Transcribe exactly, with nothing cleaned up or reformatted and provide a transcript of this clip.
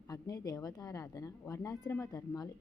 అగ్ని దేవతారాధన, వర్ణాశ్రమ ధర్మాలు.